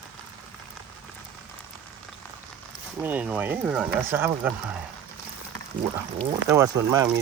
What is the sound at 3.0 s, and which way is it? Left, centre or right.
Speech, centre.